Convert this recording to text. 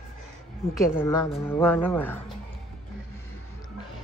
Giving Mama a run around.